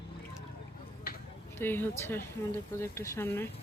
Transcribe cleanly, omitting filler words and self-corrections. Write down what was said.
তো এই হচ্ছে আমাদের প্রজেক্টের সামনে।